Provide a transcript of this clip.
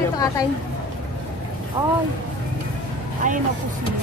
Ito atay. Ay. Ayun o, pusi.